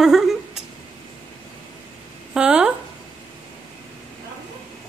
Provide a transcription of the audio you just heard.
Huh?